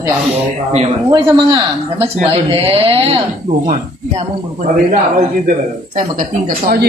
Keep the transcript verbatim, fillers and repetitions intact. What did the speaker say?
แม่มัน โอ้ยจะมางามแต่มาช่วยแล้ว ดูมัน ยามึงมึงคน ตอนนี้เรากินได้ไหม ใส่มากระติ้งกระต้อง